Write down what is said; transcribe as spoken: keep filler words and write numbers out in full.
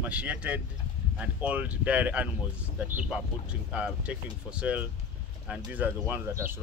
Emaciated and old dairy animals that people are putting, uh, taking for sale, and these are the ones that are.